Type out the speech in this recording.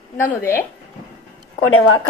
なのでこれは。